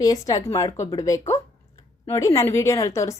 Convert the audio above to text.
ಪೇಸ್ಟಾಗಿ ಮಾಡ್ಕೊಬಿಡಬೇಕು. ನೋಡಿ, ನಾನು ವೀಡಿಯೋನಲ್ಲಿ ತೋರಿಸ್.